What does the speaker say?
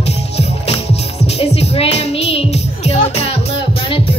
Instagram me, skill got love running through.